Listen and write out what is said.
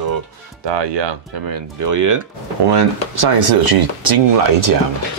就大家一样，下面留言。我们上一次有去金来家嘛？